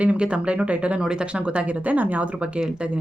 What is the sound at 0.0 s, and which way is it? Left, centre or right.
Speech, centre.